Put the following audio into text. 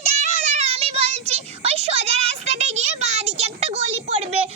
দাঁড়াও দাঁড়াও, আমি বলছি, ওই সোজা রাস্তাটা গিয়ে বাঁদিকে একটা গলি পড়বে।